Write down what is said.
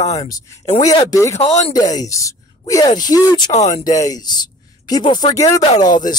Times. And we had big Hyundais. We had huge Hyundais. People forget about all this.